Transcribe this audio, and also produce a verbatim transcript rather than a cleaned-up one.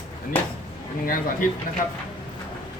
อันนี้เป็นงานสาธิตนะครับ